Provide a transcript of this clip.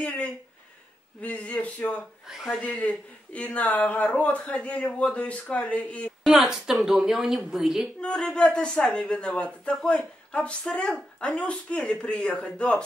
Везде все ходили, и на огород ходили, воду искали, и... В 12-м доме они были. Ну, ребята сами виноваты. Такой обстрел, они успели приехать до обстрела.